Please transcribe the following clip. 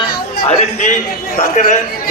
அரிசி, சர்க்கரை.